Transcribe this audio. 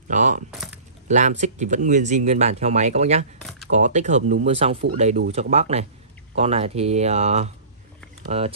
Đó. Lam xích thì vẫn nguyên zin nguyên bản theo máy các bác nhá. Có tích hợp núm bơm xăng phụ đầy đủ cho các bác này. Con này thì.